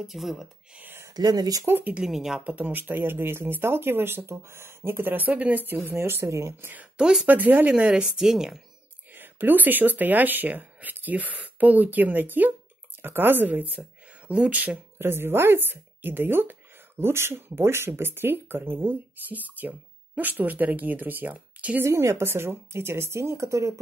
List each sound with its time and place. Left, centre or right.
0.0 s speech: centre
1.0 s speech: right
1.7 s speech: right
2.0 s speech: centre
2.4 s speech: right
5.9 s speech: right
7.0 s speech: centre
7.2 s speech: right
7.9 s speech: centre
9.1 s speech: right
15.0 s speech: right
21.8 s speech: right